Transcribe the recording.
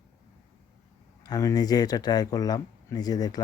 আমি নিজে এটা ট্রাই করলাম, নিজে দেখলাম।